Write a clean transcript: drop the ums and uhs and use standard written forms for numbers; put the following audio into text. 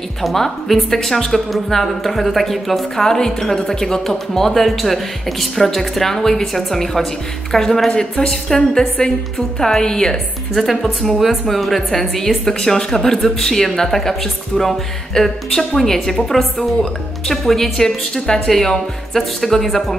I Toma, więc tę książkę porównałabym trochę do takiej plotkary i trochę do takiego Top Model, czy jakiś Project Runway, wiecie, o co mi chodzi. W każdym razie coś w ten deseń tutaj jest. Zatem podsumowując moją recenzję, jest to książka bardzo przyjemna, taka, przez którą przepłyniecie, po prostu przepłyniecie, przeczytacie ją, za 3 tygodnie zapomnicie.